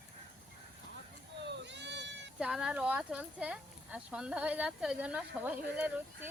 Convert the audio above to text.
চারা রোয়া চলছে আর সন্ধ্যা হয়ে যাচ্ছে, ওই জন্য সবাই মিলে রুচ্ছি।